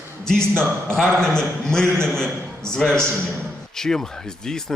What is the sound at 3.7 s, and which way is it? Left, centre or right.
A man's voice, centre.